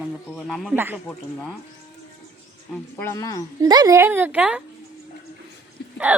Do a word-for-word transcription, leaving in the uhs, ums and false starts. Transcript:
அந்த பூவை நம்ம வீட்டில் போட்டிருந்தோம். ம், போலாமா? இந்த ரேணுகக்கா.